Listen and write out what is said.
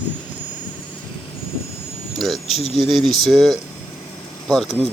Evet, çizgiye değdiyse parkımız.